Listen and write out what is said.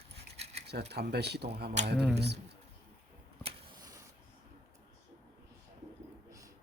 제가 담배 시동 한번 해드리겠습니다.